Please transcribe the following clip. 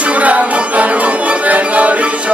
Xuramos.